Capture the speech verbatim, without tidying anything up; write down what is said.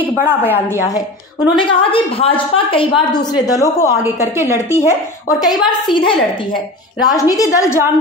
एक बड़ा बयान दिया है। उन्होंने कहा कि भाजपा कई बार दूसरे दलों को आगे करके लड़ती है और कई बार सीधे लड़ती है। राजनीति दल जान।